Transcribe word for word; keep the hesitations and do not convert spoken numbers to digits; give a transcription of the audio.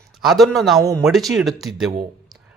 ಅದನ್ನು ನಾವು ಮಡಚಿ ಇಡುತ್ತಿದ್ದೆವು.